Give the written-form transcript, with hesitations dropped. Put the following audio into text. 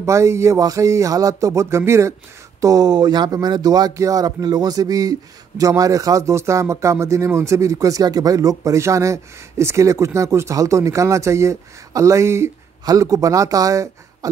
भाई ये वाकई हालात तो बहुत गंभीर है। तो यहाँ पे मैंने दुआ किया और अपने लोगों से भी, जो हमारे ख़ास दोस्त हैं मक्का मदीने में, उनसे भी रिक्वेस्ट किया कि भाई लोग परेशान हैं, इसके लिए कुछ ना कुछ हल तो निकालना चाहिए। अल्लाह ही हल को बनाता है।